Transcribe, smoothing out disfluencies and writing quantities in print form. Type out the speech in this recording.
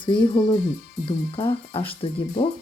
Своїй голові, думках, аж тоді Бог.